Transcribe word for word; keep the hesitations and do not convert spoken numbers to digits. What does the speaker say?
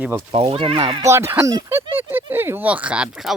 นี่บักเป๋าท่านมาบ่ทัน บ่ขาดคำ